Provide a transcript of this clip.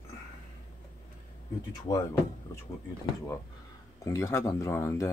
이것도 좋아, 이거 되게 좋아. 공기가 하나도 안 들어가는데.